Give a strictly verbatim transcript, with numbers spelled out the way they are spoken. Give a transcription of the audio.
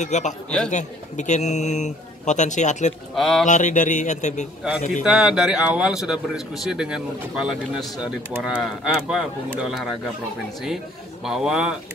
Juga Pak, ya? Maksudnya bikin potensi atlet uh, lari dari N T B. Uh, kita dari awal sudah berdiskusi dengan Kepala Dinas Dikpora, apa Pemuda Olahraga Provinsi bahwa